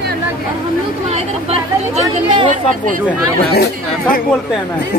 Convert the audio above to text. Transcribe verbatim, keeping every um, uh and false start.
और हम लोग तुम्हारी तरफ बर्फ जो जम जम वो सब बोलते हैं, सब बोलते हैं मैं।